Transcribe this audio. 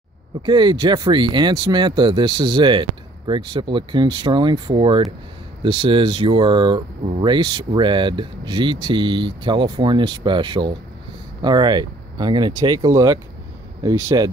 Okay, Jeffrey and Samantha, this is it. Greg Sipple at Koons Sterling Ford. This is your Race Red GT California Special. All right, I'm going to take a look. As we said,